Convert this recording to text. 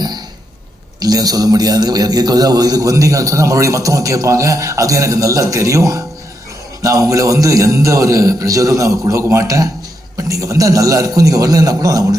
இல்லைன்னு சொல்ல முடியாது. இதுக்கு வந்தீங்கன்னு சொன்னால் மறுபடியும் மற்றவங்க கேட்பாங்க. அது எனக்கு நல்லா தெரியும். நான் உங்களை வந்து எந்த ஒரு ப்ரெஷரும் நான் கொடுக்க மாட்டேன். பட் நீங்கள் வந்தால் நல்லா இருக்கும். நீங்கள் வரலைன்னா கூட நான்.